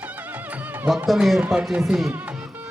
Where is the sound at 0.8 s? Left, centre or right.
Centre.